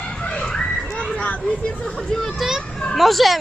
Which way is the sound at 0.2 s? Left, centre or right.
Left.